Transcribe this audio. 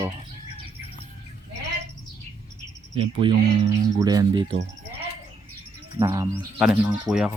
Yan po yung gulayan dito na tanim ng kuya ko.